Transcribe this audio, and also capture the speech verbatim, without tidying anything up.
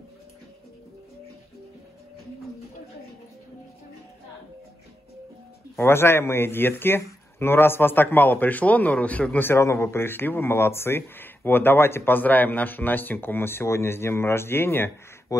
Уважаемые детки, ну раз вас так мало пришло, но, но все равно вы пришли, вы молодцы. Вот, давайте поздравим нашу Настеньку мы сегодня с днем рождения. Вот.